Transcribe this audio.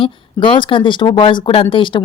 గర్ల్స్కి అంత ఇష్టము, బాయ్స్ కూడా అంతే ఇష్టం.